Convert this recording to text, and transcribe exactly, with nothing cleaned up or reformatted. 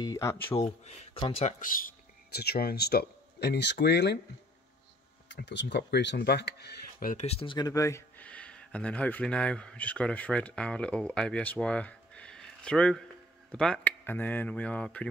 The actual contacts to try and stop any squealing. And put some copper grease on the back where the piston's gonna be, and then hopefully now we've just got to thread our little A B S wire through the back, and then we are pretty